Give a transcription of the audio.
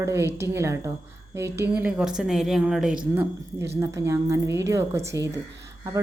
അവിടെ വെയിറ്റിങ്ങിലാട്ടോ. വെയിറ്റിങ്ങിൽ കുറച്ച് നേരം ഞങ്ങളവിടെ ഇരുന്നപ്പോൾ ഞാൻ അങ്ങനെ വീഡിയോ ഒക്കെ ചെയ്ത്. അപ്പോൾ.